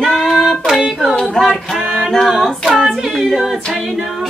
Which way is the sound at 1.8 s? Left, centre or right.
Right.